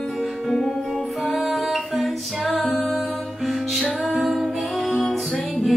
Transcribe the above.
无法分享，生命随年。